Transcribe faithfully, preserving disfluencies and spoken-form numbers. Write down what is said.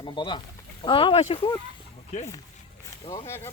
Man bada? อ๋อ Varsågod. Okej. Ja, här kan.